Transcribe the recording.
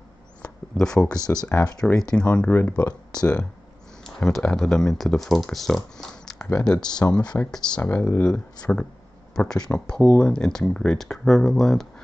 the focuses after 1800, but I haven't added them into the focus. So I've added some effects. I've added further partition of Poland, integrate Kurland.